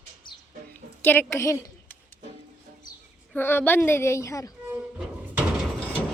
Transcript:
ક્યારેક કહે. હા, બંધ દઈ દે હારું.